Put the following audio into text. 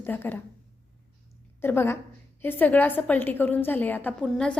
करा. तर बघा, हे सगळं असं पलटी करून झाले. आता पुन्हा.